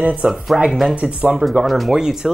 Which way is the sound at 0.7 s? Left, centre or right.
Centre.